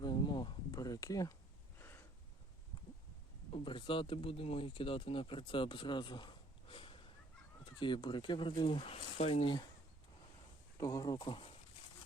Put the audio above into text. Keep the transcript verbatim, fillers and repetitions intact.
Беремо буряки, обрізати будемо і кидати на прицеп зразу. Такі буряки продаю файні того року.